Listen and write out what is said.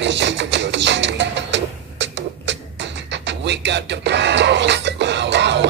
We got the bounce. Wow, wow.